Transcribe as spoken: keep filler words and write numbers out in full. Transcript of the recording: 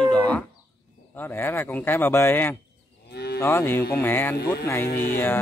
Đỏ. Đó, đẻ ra con cái ba bê ha. Đó thì con mẹ Angus này thì.